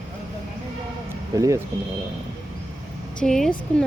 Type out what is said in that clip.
పెళ్ళి చేసుకుందాం. చేసుకుందాం.